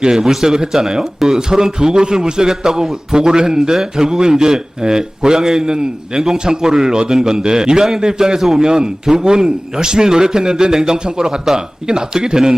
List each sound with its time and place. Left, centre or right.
0.1 s a man's voice: centre